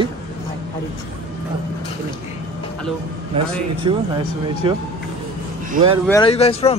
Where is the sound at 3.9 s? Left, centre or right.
Centre.